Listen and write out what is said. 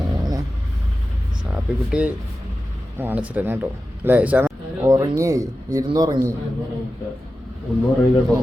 മോനെ സാപ്പിക്കുട്ടി കാണിച്ചിട്ട് തന്നെ കേട്ടോ അല്ലേ? ഉറങ്ങി, ഇരുന്നുറങ്ങി. ഒന്നും അറിയില്ല കേട്ടോ.